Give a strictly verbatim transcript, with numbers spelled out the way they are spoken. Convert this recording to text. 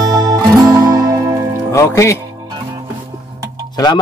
Okay. Salamat.